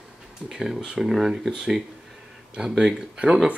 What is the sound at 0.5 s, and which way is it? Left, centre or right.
Speech, centre.